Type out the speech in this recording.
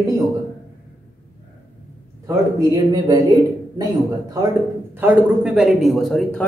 नहीं होगा, third period में वैलिड नहीं होगा, थर्ड ग्रुप में वैलिड नहीं होगा, सॉरी।